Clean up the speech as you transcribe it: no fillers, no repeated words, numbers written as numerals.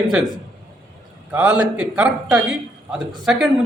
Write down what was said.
Sense, ಕಾಲಕ್ಕೆ ಕರೆಕ್ಟಾಗಿ ಅದಕ್ಕೆ ಸೆಕೆಂಡ್.